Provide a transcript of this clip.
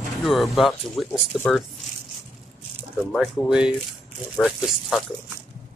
You are about to witness the birth of the microwave breakfast taco.